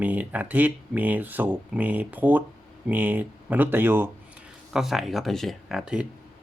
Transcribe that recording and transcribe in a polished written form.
มีอาทิตย์ มีศุกร์มีพุธมีมฤตยู ก็ใส่เข้าไปสิอาทิตย์